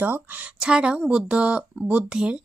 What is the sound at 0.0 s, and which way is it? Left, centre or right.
Speech, right.